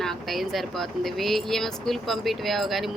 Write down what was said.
నాకు టైం సరిపోతుంది. ఈమె స్కూల్కి పంపించటమేమో కానీ.